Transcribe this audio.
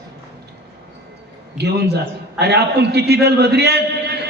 घेऊन जा. अरे आपण किती दलभद्री आहेत.